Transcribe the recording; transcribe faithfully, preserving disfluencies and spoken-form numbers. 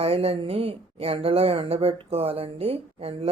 కాయలన్నీ ఎండలో ఎండబెట్టుకోవాలండి. ఎండలో.